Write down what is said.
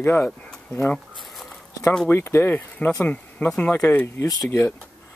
Got, you know, it's kind of a weak day. Nothing like I used to get.